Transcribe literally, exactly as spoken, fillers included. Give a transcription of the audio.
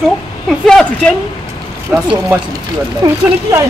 To sai a cuce ni. Na so in ma ciniki wallahi. Ciniki yayi.